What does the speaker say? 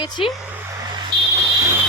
গেছি।